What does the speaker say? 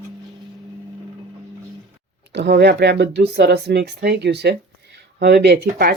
તો હવે આપણે આ બધું સરસ મિક્સ થઈ ગયું છે. હવે 2થી 5.